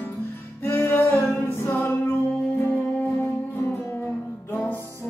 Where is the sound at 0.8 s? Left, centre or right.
Left.